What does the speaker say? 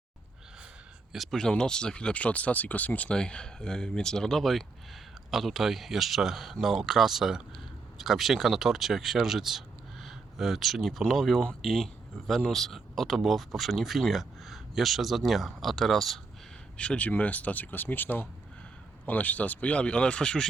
Jest późno w nocy, za chwilę przelot stacji kosmicznej międzynarodowej, a tutaj jeszcze na okrasę taka wisienka na torcie, Księżyc, 3 dni po nowiu i Wenus. Oto było w poprzednim filmie, jeszcze za dnia, a teraz śledzimy stację kosmiczną. Ona się zaraz pojawi, ona już